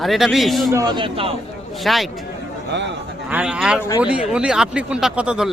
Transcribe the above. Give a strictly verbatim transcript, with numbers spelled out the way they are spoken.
আর এটা বিশ ষাট। আর আর উনি উনি আপনি কোনটা কত ধরলেন?